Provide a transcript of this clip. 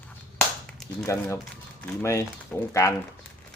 กินกันครับปีใหม่สงกรานต์